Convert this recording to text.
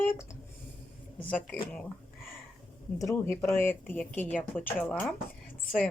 Закинула. Другий проєкт, який я почала, це